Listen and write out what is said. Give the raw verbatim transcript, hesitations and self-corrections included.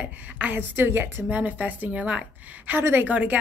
I have still yet to manifest in your life? How do they go together?